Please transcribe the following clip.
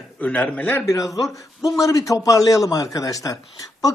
Önermeler biraz zor. Bunları bir toparlayalım arkadaşlar.